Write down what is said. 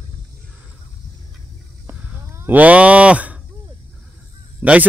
와, nice.